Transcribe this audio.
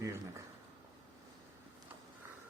Запобіжник.